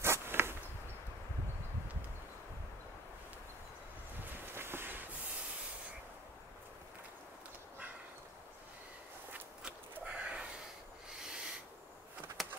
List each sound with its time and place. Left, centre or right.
0.0 s insect: right
4.6 s train: right
10.0 s a sound: centre
11.1 s owl: centre
12.4 s clip-clop: centre